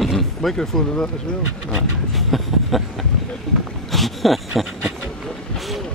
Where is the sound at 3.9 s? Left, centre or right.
Centre.